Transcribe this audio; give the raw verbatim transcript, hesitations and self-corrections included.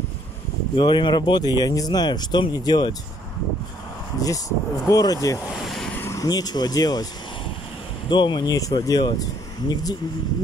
И во время работы я не знаю, что мне делать. Здесь в городе нечего делать. Дома нечего делать. Нигде.